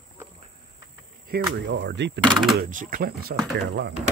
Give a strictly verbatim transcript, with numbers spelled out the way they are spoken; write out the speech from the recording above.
Here we are, deep in the woods at Clinton, South Carolina.